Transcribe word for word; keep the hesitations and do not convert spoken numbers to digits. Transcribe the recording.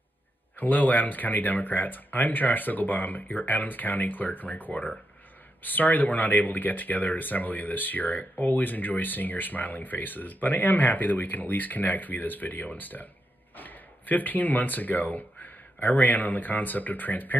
Hello, Adams County Democrats. I'm Josh Zygielbaum, your Adams County Clerk and Recorder. Sorry that we're not able to get together at Assembly this year. I always enjoy seeing your smiling faces, but I am happy that we can at least connect via this video instead. fifteen months ago, I ran on the concept of transparency.